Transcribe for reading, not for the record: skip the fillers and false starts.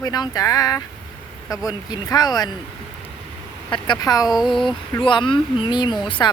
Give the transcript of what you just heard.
พี่น้องจ้า กระบนกินข้าวอัน ผัดกะเพรารวมมีหมูสับ